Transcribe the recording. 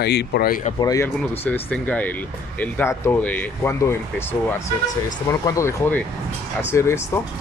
Ahí por ahí alguno de ustedes tenga el dato de cuándo empezó a hacerse esto. Bueno, cuándo dejó de hacer esto.